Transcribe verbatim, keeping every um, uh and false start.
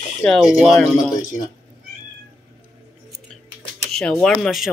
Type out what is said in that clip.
Shawarma. Shawarma, shawarma.